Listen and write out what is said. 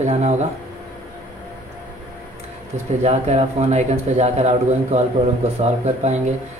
जाना होगा। तो इस पर जाकर आप फ़ोन आइकन्स पे जाकर outgoing call problem को सॉल्व कर पाएंगे।